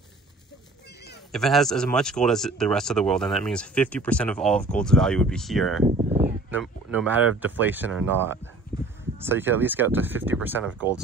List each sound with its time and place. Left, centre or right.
1.3 s speech: centre
5.9 s speech: centre
6.2 s speech: centre